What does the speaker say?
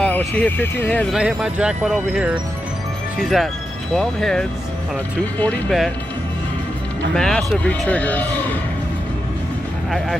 She hit 15 heads and I hit my jackpot over here. She's at 12 heads on a 240 bet. Massive retriggers. I